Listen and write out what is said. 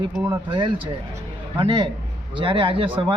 પૂર્ણ થયેલ છે અને જ્યારે આજે સવાર.